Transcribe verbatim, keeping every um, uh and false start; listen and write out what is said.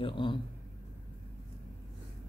Your own.